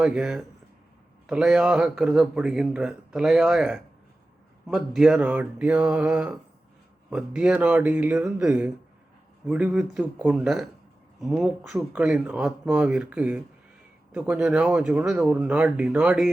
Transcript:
தலையாக கருதப்படுகின்ற தலையாய மத்திய நாடியாக மத்திய நாடியிலிருந்து விடுவித்து கொண்ட மூக்ஷுக்களின் ஆத்மாவிற்கு, இது கொஞ்சம் ஞாபகம் வச்சுக்கணும். இந்த ஒரு நாடி. நாடி.